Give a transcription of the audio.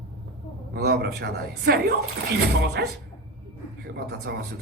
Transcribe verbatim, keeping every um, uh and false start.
No dobra, wsiadaj. Serio? I mi pomożesz? Chyba ta cała sytuacja.